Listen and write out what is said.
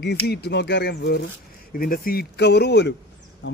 ഈ സീറ്റ് നോക്കി അറിയാം, വെറും ഇതിന്റെ സീറ്റ് കവർ പോലും.